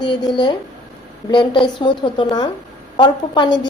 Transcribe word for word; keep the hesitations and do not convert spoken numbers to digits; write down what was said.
দিয়ে দিলে ব্লেন্ডটা স্মুথ হতো না। অল্প পানি।